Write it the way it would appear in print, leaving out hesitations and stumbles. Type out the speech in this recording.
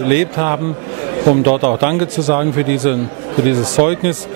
Erlebt haben, um dort auch Danke zu sagen für dieses Zeugnis.